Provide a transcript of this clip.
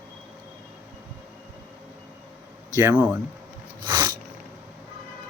যেমন।